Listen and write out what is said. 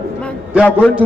They are going to